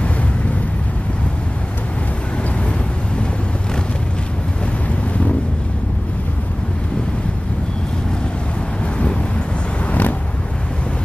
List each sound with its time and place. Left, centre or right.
9.8 s vehicle: left